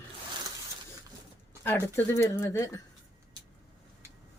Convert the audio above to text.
അടുത്തത് വരുന്നത്.